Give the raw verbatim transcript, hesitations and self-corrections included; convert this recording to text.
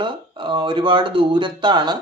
ഒരുപാട് ദൂരത്താണ്.